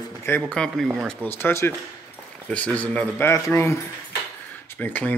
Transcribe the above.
For the cable company, we weren't supposed to touch it. This is another bathroom. It's been cleaned.